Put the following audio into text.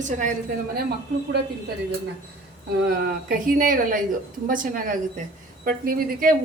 ಚೆನ್ನಾಗಿರುತ್ತೆ. ನಮ್ಮ ಮನೆ ಮಕ್ಕಳು ಕೂಡ ತಿಂತಾರೆ ಇದನ್ನು. ಕಹಿನೇ ಇರಲ್ಲ ಇದು, ತುಂಬ ಚೆನ್ನಾಗಾಗುತ್ತೆ. ಬಟ್ ನೀವು ಇದಕ್ಕೆ.